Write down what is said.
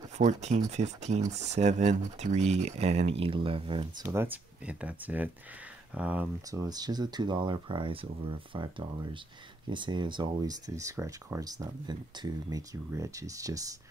14, 15, 7, 3, and 11. So that's it. That's it. So it's just a $2 prize over $5. Like I say, as always, the scratch card's not meant to make you rich. It's just